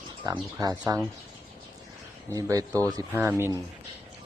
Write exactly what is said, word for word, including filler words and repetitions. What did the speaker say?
ตามลูกค้าสั่ง นี่ใบโต สิบห้า มิล